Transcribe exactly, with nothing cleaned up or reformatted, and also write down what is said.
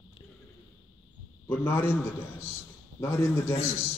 But not in the desk, not in the desk's